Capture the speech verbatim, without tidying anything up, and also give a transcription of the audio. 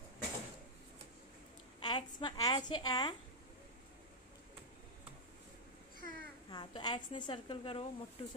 એક્સમાં એ છે, એ? હા. હા, તો એક્સને સર્કલ કરો મોટું.